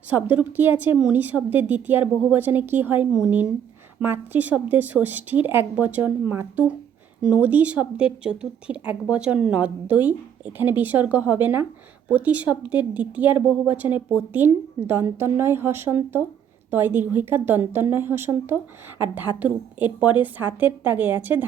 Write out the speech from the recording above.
শব্দরূপ কি আছে? মুনি শব্দের দ্বিতীয়ার বহুবচনে কি হয়? মুনিন। মাতৃ শব্দের ষষ্ঠীর এক বচন মাতু। নদী শব্দের চতুর্থীর এক বচন নদ্যই, এখানে বিসর্গ হবে না। পতি শব্দের দ্বিতীয়ার বহুবচনে পতিন, দন্তন্বয় হসন্ত, তয় দীর্ঘইকার দন্তন্বয় হসন্ত। আর ধাতুর এরপরে সাতের দাগে আছে।